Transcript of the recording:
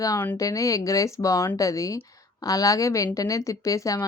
ఉంటేనే egg rice బాగుంటుంది. అలాగే వెంటనే తిప్పేసాము.